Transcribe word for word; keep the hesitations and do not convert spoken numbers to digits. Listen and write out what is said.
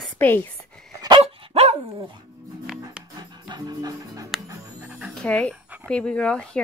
Space. Okay, baby girl, here.